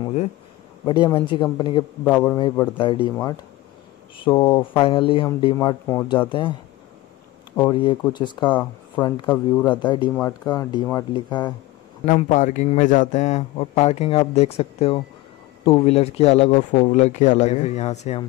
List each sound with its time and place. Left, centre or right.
0.8 s speech: centre
7.7 s speech: centre
12.1 s a man's voice: left